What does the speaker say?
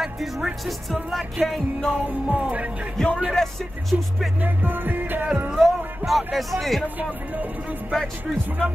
These riches till I can't no more. You don't let that shit that you spit, nigga, leave that alone. Talk that shit. And I'm walking over these back streets when I'm